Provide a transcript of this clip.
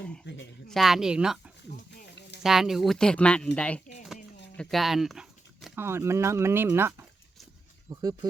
สานอีกเนาะ สานอีก อู้ แตกมันได้ แล้วก็อัน อ่อน มันเนาะ มันนิ่มเนาะ บ่คือพื